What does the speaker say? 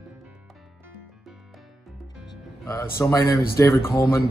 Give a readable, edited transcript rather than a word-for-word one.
So my name is David Coleman.